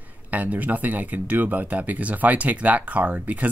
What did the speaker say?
And there's nothing I can do about that, because if I take that card, because